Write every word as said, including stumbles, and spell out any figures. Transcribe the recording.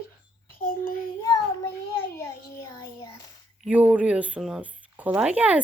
Peynir yoğuruyoruz. Yoğuruyorsunuz. Kolay gelsin.